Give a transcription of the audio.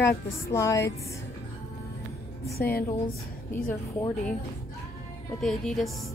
Got the slides, sandals. These are 40 with the Adidas.